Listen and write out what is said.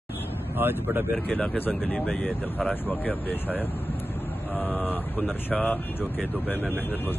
आज बड़ा बेर के इलाके जंगली में ये दिलखराश वाक़या पेश आया। हुनर शाह जो कि दुबई में मेहनत।